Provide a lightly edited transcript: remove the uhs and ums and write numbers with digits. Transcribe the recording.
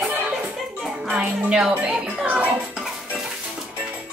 I know, baby girl.